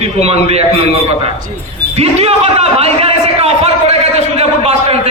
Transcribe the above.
প্রমাণ দিয়ে এক নম্বর কথা। দ্বিতীয় কথা, ভাইজান এসে একটা অফার করে গেছে সুজাপুর বাস স্ট্যান্ড।